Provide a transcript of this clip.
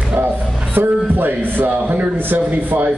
Third place, 175.